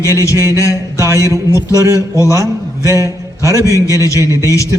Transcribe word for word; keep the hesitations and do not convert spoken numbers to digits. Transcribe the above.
Geleceğine dair umutları olan ve Karabük'ün geleceğini değiştir.